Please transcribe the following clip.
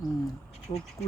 Ó kú.